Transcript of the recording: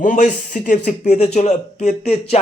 Mumbai city FC পেতে।